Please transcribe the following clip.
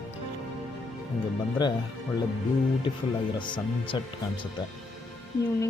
ಹಂಗೆ ಬಂದರೆ ಒಳ್ಳೆ ಬ್ಯೂಟಿಫುಲ್ ಆಗಿರೋ ಸನ್ಸೆಟ್ ಕಾಣಿಸುತ್ತೆ. ಈವ್ನಿಂಗ್.